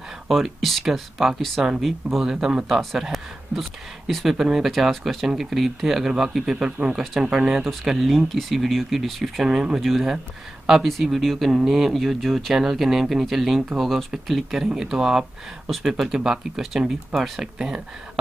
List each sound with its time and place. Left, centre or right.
0.3 s speech: centre